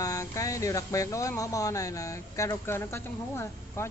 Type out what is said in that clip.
Cái điều đặc biệt đối với mẫu bo này là karaoke nó có chống hú ha, có.